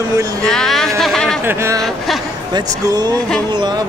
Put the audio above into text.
Mulher! Let's go, vamos lá.